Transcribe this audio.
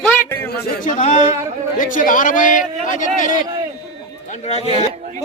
110, 110 रुपये. 5 कॅरेट.